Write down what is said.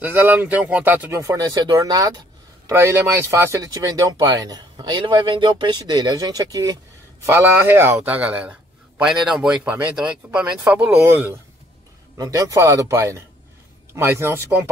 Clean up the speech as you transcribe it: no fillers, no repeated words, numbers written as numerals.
Às vezes ela não tem um contato de um fornecedor, nada. Pra ele é mais fácil ele te vender um Pioneer. Aí ele vai vender o peixe dele. A gente aqui fala a real, tá, galera? O Pioneer é um bom equipamento, é um equipamento fabuloso. Não tem o que falar do Pioneer. Mas não se compara.